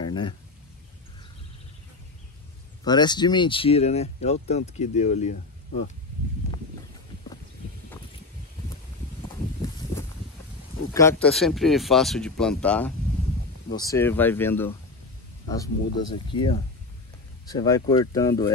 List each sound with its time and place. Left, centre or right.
0.0 s a sound: centre
2.8 s speech: centre
10.9 s speech: centre